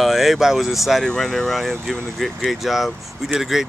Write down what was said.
Everybody was excited running around here, giving a great, great job. We did a great